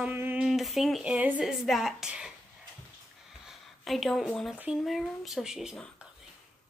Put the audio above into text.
The thing is that I don't want to clean my room, so she's not coming.